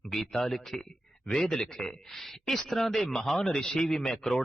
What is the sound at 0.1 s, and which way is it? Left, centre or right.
Speech, centre.